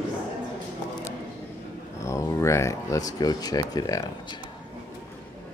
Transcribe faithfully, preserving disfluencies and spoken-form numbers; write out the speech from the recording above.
All right, let's go check it out.